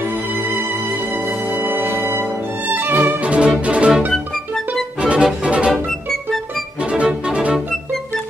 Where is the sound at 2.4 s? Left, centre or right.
Right.